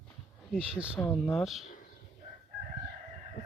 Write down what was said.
Yeşil soğanlar.